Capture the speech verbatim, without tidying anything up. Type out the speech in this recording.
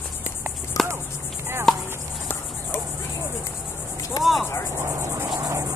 Oh, Allie. Ball.